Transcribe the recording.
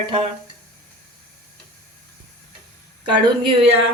पराठा काढून घेऊया.